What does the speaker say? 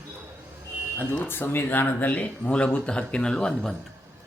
ಅದು ಸಂವಿಧಾನದಲ್ಲಿ ಮೂಲಭೂತ ಹಕ್ಕಿನಲ್ಲೂ ಅದು ಬಂತು.